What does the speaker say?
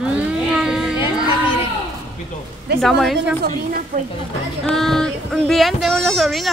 Está buenísimo. Bien, tengo una sobrina.